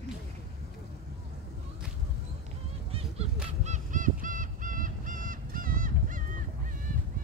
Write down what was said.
(no speech)